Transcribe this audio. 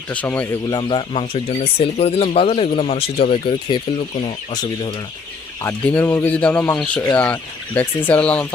একটা সময় এগুলো আমরা মাংসের জন্য সেল করে দিলাম বাজারে, এগুলো মানুষের জবাই করে খেয়ে ফেলবে, কোনো অসুবিধা হলো না। আর ডিমের মুরগি যদি আমরা মাংস ভ্যাকসিন ছাড়া লালন